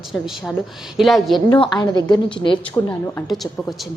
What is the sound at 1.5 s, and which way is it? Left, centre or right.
A woman's voice, centre.